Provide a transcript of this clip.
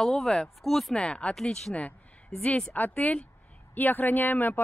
Столовая вкусная, отличная. Здесь отель и охраняемая.